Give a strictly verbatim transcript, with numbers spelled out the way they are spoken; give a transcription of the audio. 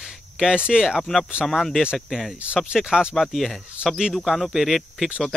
कैसे अपना सामान दे सकते हैं। सबसे खास बात यह है, सभी दुकानों पे रेट फिक्स होता है।